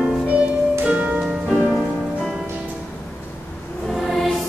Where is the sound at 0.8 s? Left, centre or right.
Right.